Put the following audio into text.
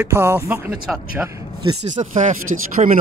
Path. I'm not going to touch her. This is a theft. It's criminal.